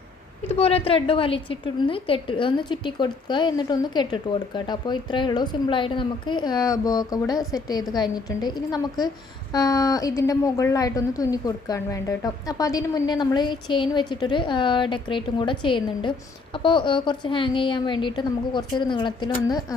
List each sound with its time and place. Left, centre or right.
0.4 s a woman's voice: left